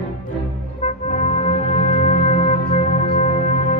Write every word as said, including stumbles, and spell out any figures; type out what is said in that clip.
(no speech)